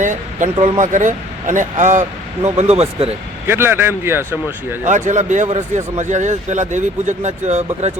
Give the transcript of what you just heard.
કંટ્રોલમાં કરે અને આનો બંદોબસ્ત કરે. કેટલા ટાઈમથી આ સમસ્યા છે? આ છેલ્લા 2 વર્ષથી આ સમસ્યા છે. પેલા દેવી પૂજકના બકરા.